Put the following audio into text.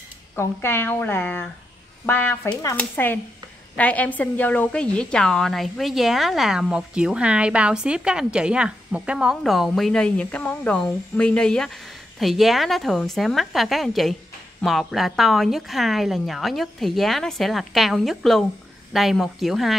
Còn cao là 3,5 cm. Đây em xin giao lưu cái dĩa trò này với giá là 1,2 triệu bao ship các anh chị ha. Một cái món đồ mini, những cái món đồ mini á thì giá nó thường sẽ mắc ra các anh chị. Một là to nhất, hai là nhỏ nhất thì giá nó sẽ là cao nhất luôn. Đây 1,2 triệu.